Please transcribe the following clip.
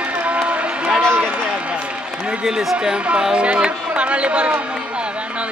Middle stump out.